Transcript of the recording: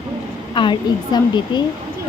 আর exam ডেতে।